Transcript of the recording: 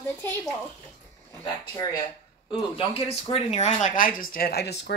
The table. And bacteria. Ooh, don't get a squirt in your eye like I just did. I just squirted.